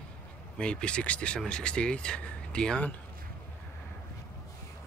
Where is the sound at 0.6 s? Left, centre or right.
Centre.